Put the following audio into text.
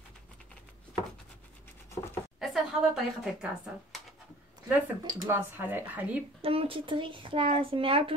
هسه نحضر طريقة الكاسترد. 3 قلاص حليب. Dan moet je 3 glazen melk doen.